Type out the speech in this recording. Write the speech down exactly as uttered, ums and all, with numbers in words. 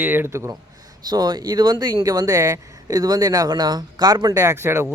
எடுத்துக்கிறோம். ஸோ இது வந்து இங்கே வந்து இது வந்து என்ன ஆகும்னா கார்பன் டை ஆக்சைடை.